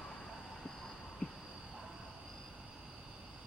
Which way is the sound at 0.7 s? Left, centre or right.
Centre.